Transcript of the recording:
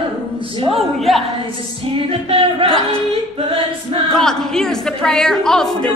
Oh yeah. God hears the prayer of the